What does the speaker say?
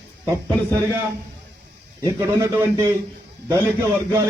తప్పనిసరిగా ఇక్కడ ఉన్నటువంటి దళిత వర్గాల.